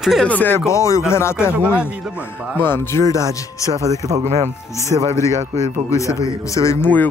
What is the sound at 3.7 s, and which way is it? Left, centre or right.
Speech, right.